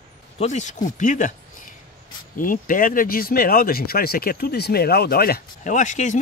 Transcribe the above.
Toda esculpida em pedra de esmeralda, gente. Olha, isso aqui é tudo esmeralda, olha. Eu acho que é esmeralda.